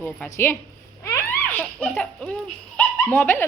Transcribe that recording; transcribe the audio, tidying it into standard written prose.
પાછી હે. મોબાઈલ.